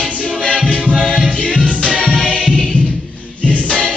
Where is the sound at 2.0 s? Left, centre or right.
Left.